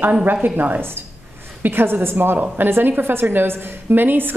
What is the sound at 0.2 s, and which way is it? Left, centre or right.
A woman's voice, right.